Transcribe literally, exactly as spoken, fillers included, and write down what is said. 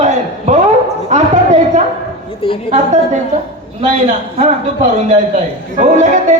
बाहेर. भाऊ, आताच द्यायचा, आताच द्यायचा. नाही ना. हा. दुपारून द्यायचा आहे. भाऊ, लगेच.